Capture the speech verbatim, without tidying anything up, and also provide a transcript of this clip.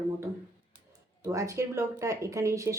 মতন। তো আজকের ব্লগটা এখানেই শেষ।